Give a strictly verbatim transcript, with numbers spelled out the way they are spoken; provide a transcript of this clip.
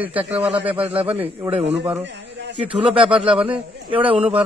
ट्र्याक्टरवाला व्यापारीलाई पनि एउटै हुनु पर्यो कि ठुलो व्यापारीलाई पनि एउटै हुनु पर्यो।